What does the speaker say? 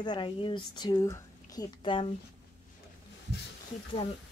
That I use to keep them